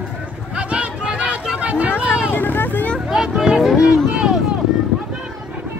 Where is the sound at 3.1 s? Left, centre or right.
Centre.